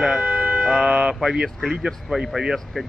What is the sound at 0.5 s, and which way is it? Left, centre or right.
Speech, centre.